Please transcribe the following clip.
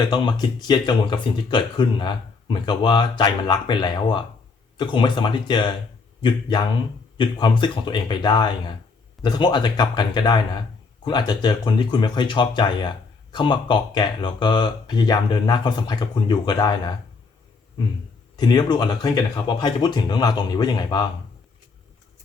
ต้องมาคิดเครียดกังวลกับสิ่งที่เกิดขึ้นนะ เหมือนกับว่าใจมันรักไปแล้วอ่ะ ก็คงไม่สามารถที่จะหยุดยั้งหยุดความรู้สึกของตัวเองไปได้นะและทั้งหมดอาจจะกลับกันก็ได้นะ คุณอาจจะเจอคนที่คุณไม่ค่อยชอบใจอ่ะ เข้ามาเกาะแกะแล้วก็พยายามเดินหน้าความสัมพันธ์กับคุณอยู่ก็ได้นะ ทีนี้เรามาดูoracle กันนะครับว่าไพ่จะพูดถึงเรื่องราวตรงนี้ว่ายังไงบ้าง